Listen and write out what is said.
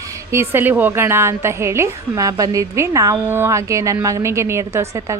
ಈ ಸಲ ಹೋಗೋಣ ಅಂತ ಹೇಳಿ ಬಂದಿದ್ವಿ ನಾವು. ಹಾಗೆ ನನ್ನ ಮಗನಿಗೆ ನೀರು ದೋಸೆ.